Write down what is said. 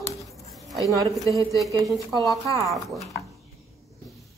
Aí na hora que derreter aqui a gente coloca a água.